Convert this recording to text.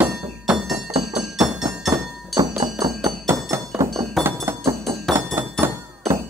(no speech)